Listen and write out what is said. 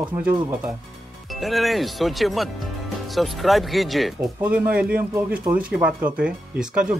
Box में जरूर बताएं। नहीं, नहीं, नहीं, सोचिए मत, सब्सक्राइब कीजिए। Oppo Reno 11 Pro की स्टोरेज की बात करते हैं, इसका जो